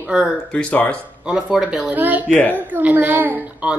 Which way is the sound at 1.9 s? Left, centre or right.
Right.